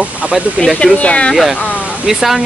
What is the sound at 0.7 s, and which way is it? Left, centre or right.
Speech, left.